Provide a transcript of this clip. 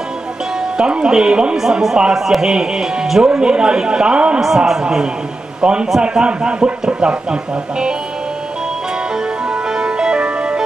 कम देवम समुपास्य है, जो मेरा ये काम साध दे। कौन सा काम? पुत्र प्राप्ति का काम।